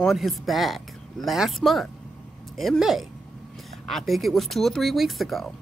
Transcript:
On his back last month in May. I think it was 2 or 3 weeks ago.